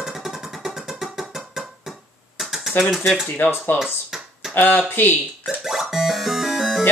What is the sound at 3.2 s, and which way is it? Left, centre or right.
Speech, left.